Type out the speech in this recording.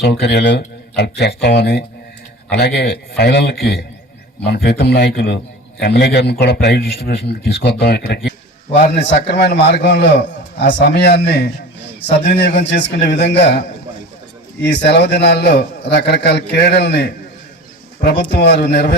సౌకర్యాలు హెల్ప్ చేస్తామని, అలాగే ఫైనల్కి మన ప్రీతం నాయకులు ఎమ్మెల్యే గారిని కూడా ప్రైజ్ డిస్ట్రిబ్యూషన్కి తీసుకొద్దాం ఇక్కడికి. వారిని సక్రమైన మార్గంలో ఆ సమయాన్ని సద్వినియోగం చేసుకునే విధంగా ఈ సెలవు దినాల్లో రకరకాల క్రీడల్ని ప్రభుత్వం వారు.